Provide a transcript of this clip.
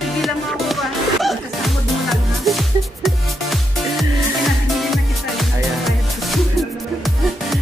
Tigilan mo ako ah. Kasahod mo lang ha. Pinasingilin na kita. Ayan.